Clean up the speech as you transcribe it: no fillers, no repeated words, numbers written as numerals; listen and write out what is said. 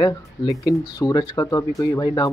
लेकिन सूरज का तो अभी कोई भाई नाम।